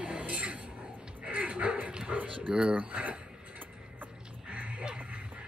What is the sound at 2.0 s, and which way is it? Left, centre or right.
Speech, right.